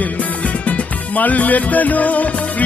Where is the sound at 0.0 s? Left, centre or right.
Left.